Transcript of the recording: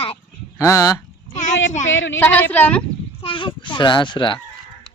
ఆ, సహస్రాను. సహస్ర.